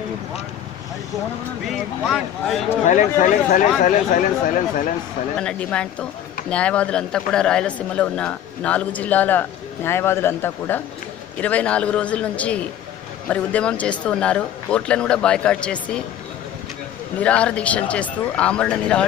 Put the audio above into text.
Silence, silence, silence, silence, silence, silence, silence, silence. అన్న డిమాండ్తో న్యాయవాదులంతా కూడా, రాయలసీమలో ఉన్న 4 జిల్లాల న్యాయవాదులంతా కూడా 24 రోజుల నుంచి మరి ఉద్యమం చేస్తూ ఉన్నారు. కోర్టులను కూడా బాయ్కాట్ చేసి నిరాహార దీక్షలు చేస్తూ ఆమరణ నిరాహార.